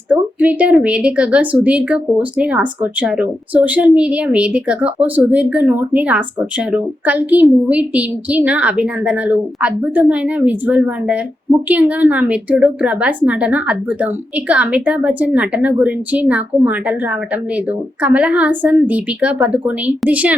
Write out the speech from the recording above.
Twitter వేదికగా సుదీర్ఘ post ని రాసుకొచ్చారు. సోషల్ మీడియా వేదికగా ఓ సుదీర్ఘ నోట్ ని రాసుకొచ్చారు. కల్కి మూవీ టీమ్ కి నా అభినందనలు. అద్భుతమైన విజువల్ వండర్. ముఖ్యంగా నా మిత్రుడు ప్రభాస్ నటన అద్భుతం. ఇక అమితాబ్ బచ్చన్ నటన గురించి నాకు మాటలు రావటం లేదు. కమల్ హాసన్, దీపికా పదుకొనే, దిశ.